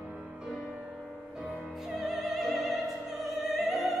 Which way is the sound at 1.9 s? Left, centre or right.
Centre.